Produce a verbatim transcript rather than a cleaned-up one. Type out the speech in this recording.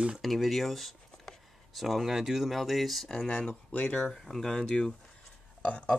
Any videos. So I'm gonna do the mail days, and then later I'm gonna do uh,